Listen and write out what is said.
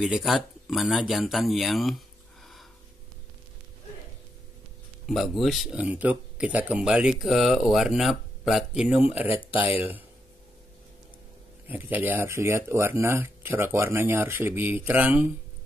Dekat mana jantan yang bagus untuk kita kembali ke warna platinum redtail. Nah, kita harus lihat warna, corak warnanya harus lebih terang.